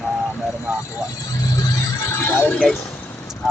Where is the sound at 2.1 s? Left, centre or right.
Left.